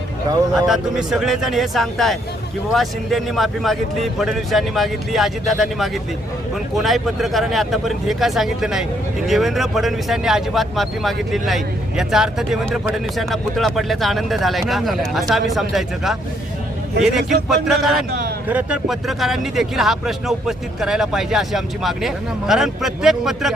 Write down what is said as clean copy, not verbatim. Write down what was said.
आता तुम्ही सगळेजण हे सांगताय की बाबा शिंदेंनी माफी मागितली, फडणवीसांनी मागितली, अजितदादांनी मागितली, पण कोणाही पत्रकाराने आतापर्यंत हे काय सांगितलं नाही की देवेंद्र फडणवीसांनी अजिबात माफी मागितलेली नाही. याचा अर्थ देवेंद्र फडणवीसांना पुतळा पडल्याचा आनंद झालाय का, असं आम्ही समजायचं का? हे देखील पत्रकारांनी, खरं तर पत्रकारांनी देखील हा प्रश्न उपस्थित करायला पाहिजे अशी आमची मागणी आहे. कारण प्रत्येक पत्रकार.